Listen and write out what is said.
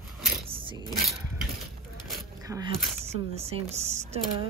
Let's see. Kind of have some of the same stuff.